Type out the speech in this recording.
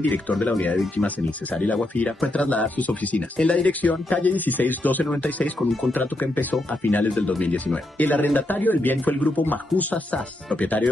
Director de la Unidad de Víctimas en el Cesar y La Guajira, fue trasladar sus oficinas en la dirección calle 16 1296 con un contrato que empezó a finales del 2019. El arrendatario del bien fue el grupo Majusa SAS, propietario.